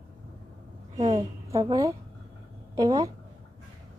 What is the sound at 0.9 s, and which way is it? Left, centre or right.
A woman's voice, centre.